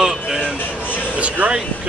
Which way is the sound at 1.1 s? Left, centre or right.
Right.